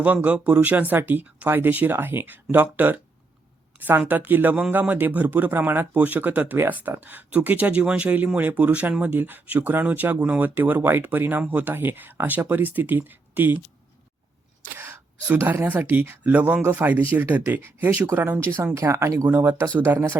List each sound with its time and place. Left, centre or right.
0.0 s speech: centre
14.8 s a sound: right
15.4 s speech: right